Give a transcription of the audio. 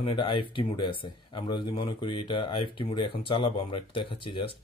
এটা আইএফটি মোডে আছে। আমরা যদি মনে করি এটা আইএফটি মোডে এখন চালাবো, আমরা একটু দেখাচ্ছি জাস্ট।